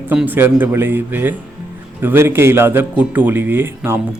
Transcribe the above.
சேர்ந்த விளைவு விவரிக்க இயலாத கூட்டு ஒளியே நாம்.